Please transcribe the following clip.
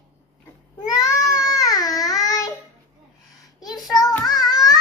9. You so.